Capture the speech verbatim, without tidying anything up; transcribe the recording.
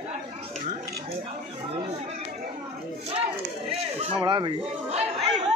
कितना बड़ा है भाई।